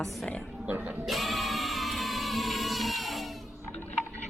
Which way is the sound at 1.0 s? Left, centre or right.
Centre.